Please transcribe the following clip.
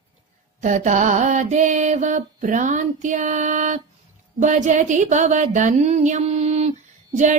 तथा देव भ्रान्त्या भजति भवदन्यं।